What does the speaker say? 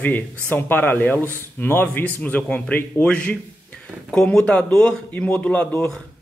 São paralelos, novíssimos, eu comprei hoje. Comutador e modulador.